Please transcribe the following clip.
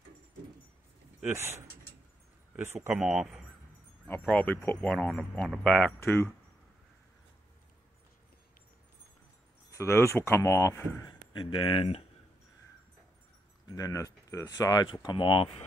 This will come off. I'll probably put one on the back too. So those will come off, and then the sides will come off.